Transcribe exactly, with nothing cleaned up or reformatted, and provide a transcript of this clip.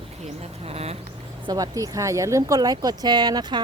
โอเคนะคะ สวัสดีค่ะ อย่าลืมกดไลค์กดแชร์นะคะ